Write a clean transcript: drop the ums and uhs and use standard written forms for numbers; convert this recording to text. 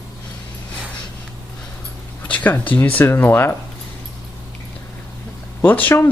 What you got? Do you need to sit in the lap? Well, let's show him.